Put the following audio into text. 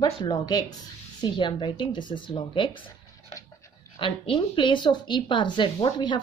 But log x. See here I'm writing this is log x, and in place of e power z, what we have